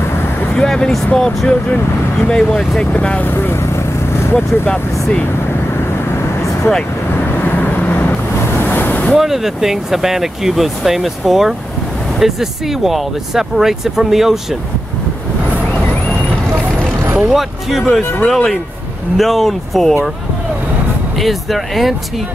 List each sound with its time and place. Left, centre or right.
0.1 s vehicle: left
0.6 s speech: centre
3.3 s vehicle: left
7.3 s vehicle: left
8.5 s waves: left
9.1 s speech: centre
17.3 s speech: centre
21.2 s speech: centre